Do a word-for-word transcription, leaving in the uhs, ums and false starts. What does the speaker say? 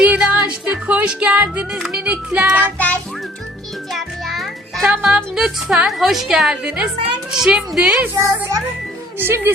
Yeni açtık. Hoş geldiniz minikler. Ya ben sucuk yiyeceğim ya. Ben Tamam, lütfen hoş geldiniz. Şimdi şimdi.